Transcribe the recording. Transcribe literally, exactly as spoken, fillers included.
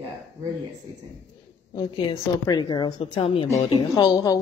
Yeah, really exciting. Okay, so pretty girl. So tell me about it. How how.